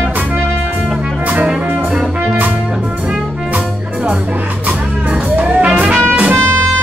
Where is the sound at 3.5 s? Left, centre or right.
Right.